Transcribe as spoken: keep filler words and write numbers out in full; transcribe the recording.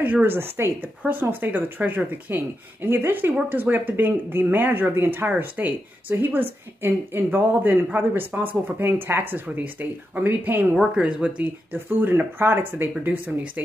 Treasurer's estate, the personal estate of the treasurer of the king. And he eventually worked his way up to being the manager of the entire estate. So he was in, involved and probably responsible for paying taxes for the estate, or maybe paying workers with the, the food and the products that they produced from the estate.